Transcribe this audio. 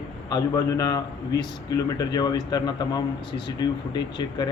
આજુબાજુના 20 કિલોમીટર જેવા વિસ્તારના તમામ CCTV footage check કર્યા.